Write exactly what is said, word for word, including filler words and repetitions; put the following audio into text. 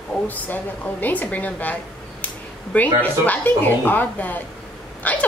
Oh seven oh. They need to bring them back. Bring it. I think they are back. I need to.